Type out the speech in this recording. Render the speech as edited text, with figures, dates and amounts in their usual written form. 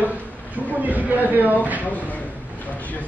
충분히 쉬게 하세요.